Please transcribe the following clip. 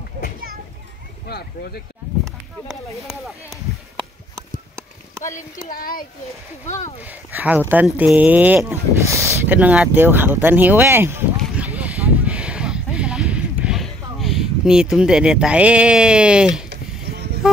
Khautan te. Ka nungakteu khautan hi ve. Ni tum de de ta e.